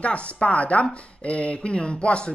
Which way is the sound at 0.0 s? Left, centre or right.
Left.